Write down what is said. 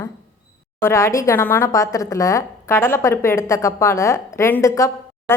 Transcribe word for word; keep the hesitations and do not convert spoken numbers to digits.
ஒரு அடி கனமான பாத்திரத்தில் கடலைப்பருப்பு எடுத்த கப்பால் ரெண்டு கப்.